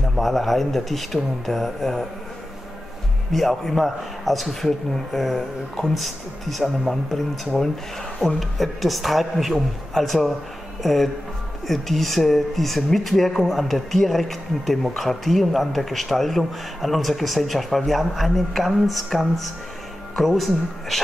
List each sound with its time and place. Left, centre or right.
0.1 s speech: centre
3.3 s speech: centre